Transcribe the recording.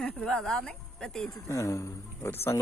അതാണ് പ്രത്യേകിച്ചിട്ട്. ഒരു.